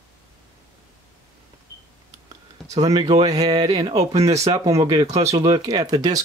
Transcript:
So let me go ahead and open this up and we'll get a closer look at the disc.